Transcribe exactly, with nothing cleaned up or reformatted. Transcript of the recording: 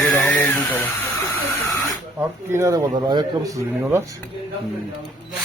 Böyle halı olduğu zaman. Artık yeni arabalar ayakkabısız biniyorlar.